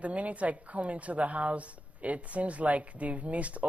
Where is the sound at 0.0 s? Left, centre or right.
Right.